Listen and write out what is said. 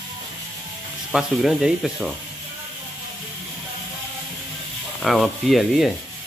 Espaço grande aí, pessoal. Ah, uma pia ali, é?